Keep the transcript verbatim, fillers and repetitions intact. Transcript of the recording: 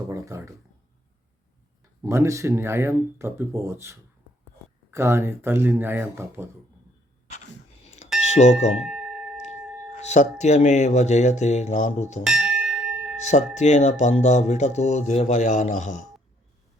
పడతాడు. మనిషి న్యాయం తప్పిపోవచ్చు, కానీ తల్లి న్యాయం తప్పదు. శ్లోకం: సత్యమేవ జయతే నానృతం సత్యేన పందా విటతో దేవయానః.